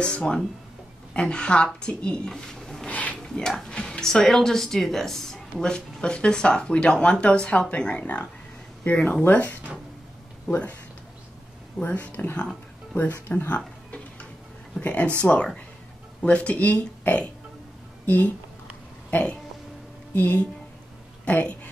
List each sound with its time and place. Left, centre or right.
0.0 s speech: centre
2.9 s a sound: left
3.2 s speech: centre; by 10.8 s left
11.8 s speech: left
12.1 s speech: left
14.8 s speech: left